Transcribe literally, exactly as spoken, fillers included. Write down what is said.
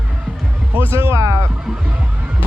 รู้สึกว่า